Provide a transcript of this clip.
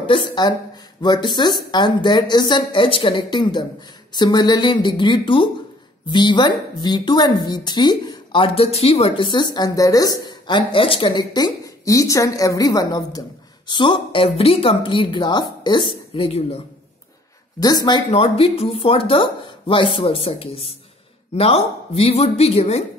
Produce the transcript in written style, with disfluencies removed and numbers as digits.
Vertices and there is an edge connecting them. Similarly, in degree 2, V1, V2 and V3 are the three vertices and there is an edge connecting each and every one of them. So every complete graph is regular. This might not be true for the vice versa case. Now we would be giving